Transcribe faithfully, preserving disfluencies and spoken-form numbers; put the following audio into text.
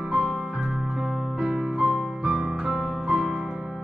(no speech)